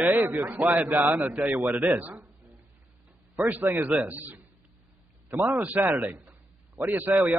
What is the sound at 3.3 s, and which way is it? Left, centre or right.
A man's voice, right.